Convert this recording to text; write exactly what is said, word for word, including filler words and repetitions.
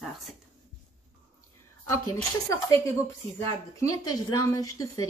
à receita. Ok, mas para essa receita eu vou precisar de quinhentas gramas de farinha.